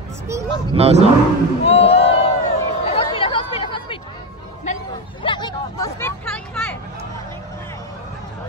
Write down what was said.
Speed. No, it's not. Speed, speed, speed. មិនផ្លាក់លេខ speed ខាងខ្មែរ។